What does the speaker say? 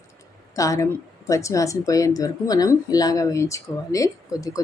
కారం పచ్చివాసన పోయేంత వరకు మనం ఇలాగ వేయించుకోవాలి. కొద్ది.